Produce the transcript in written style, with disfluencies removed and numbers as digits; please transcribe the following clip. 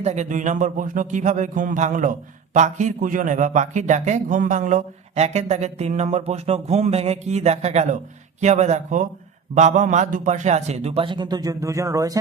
দাগে 2 নম্বর প্রশ্ন, কিভাবে ঘুম ভাঙলো? পাখির কুজনে বা পাখির ডাকে ঘুম ভাঙলো। একের দাগে 3 নম্বর প্রশ্ন, ঘুম ভেঙে কি দেখা গেল? কি হবে দেখো, বাবা মা দুপাশে আছে, দুপাশে কিন্তু দুজন রয়েছে।